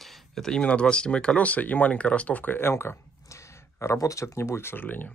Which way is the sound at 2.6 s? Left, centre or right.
Left.